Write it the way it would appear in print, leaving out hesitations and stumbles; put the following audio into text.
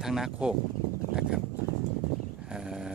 ทั้งนาโคกนะครับ